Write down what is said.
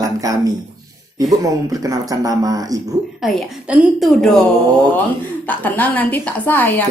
Kami. Ibu mau memperkenalkan nama Ibu? Oh iya, tentu dong. Oh, gitu. Tak kenal nanti tak sayang.